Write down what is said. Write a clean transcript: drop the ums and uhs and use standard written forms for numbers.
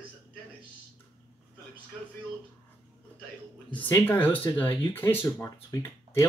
Dennis, Phillip Schofield, or Dale Winton? The same guy who hosted UK Supermarket Sweep, Dale.